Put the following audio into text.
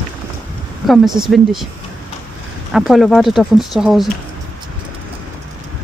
Komm, es ist windig. Apollo wartet auf uns zu Hause.